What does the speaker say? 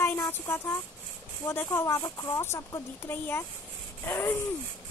Line आ चुका था। वो देखो वहाँ पर क्रॉस आपको दिख रही है।